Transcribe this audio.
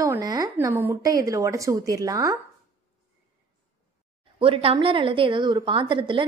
நம்ம முட்டை இதில் உடச்சி ஊற்றிடலாம். ஒரு டம்ளர் அல்லது ஏதாவது ஒரு பாத்திரத்தில்.